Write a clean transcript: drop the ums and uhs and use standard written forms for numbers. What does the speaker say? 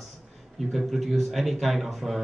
You can produce any kind of